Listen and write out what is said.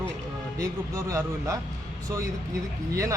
D ಗ್ರೂಪ್ದವರು ಯಾರೂ ಇಲ್ಲ. So ಇದಕ್ಕೆ ಏನು.